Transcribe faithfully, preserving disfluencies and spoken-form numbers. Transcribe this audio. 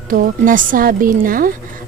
Nasabi na.